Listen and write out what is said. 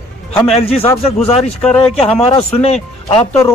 हम एलजी साहब से गुजारिश कर रहे हैं कि हमारा सुने, आप तो।